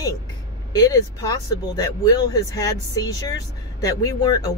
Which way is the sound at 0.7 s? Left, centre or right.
Centre.